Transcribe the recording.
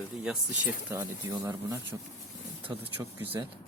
Yassı şeftali diyorlar buna. Çok tadı çok güzel.